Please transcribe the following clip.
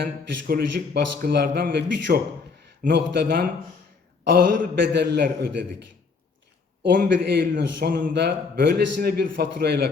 Psikolojik baskılardan ve birçok noktadan ağır bedeller ödedik. 11 Eylül'ün sonunda böylesine bir faturayla